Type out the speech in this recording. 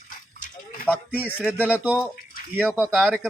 భక్తి శ్రద్ధలతో ఈ యొక్క కార్యక్రమం.